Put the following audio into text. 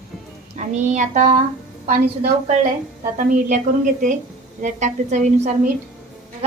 आणि आता पाणीसुद्धा उकळलं आहे, तर आता मी इडल्या करून घेते. त्याच्यात टाकते चवीनुसार मीठ. बघा.